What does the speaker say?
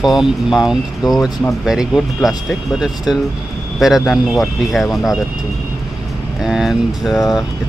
Firm mount, though it's not very good plastic, but it's still better than what we have on the other two. And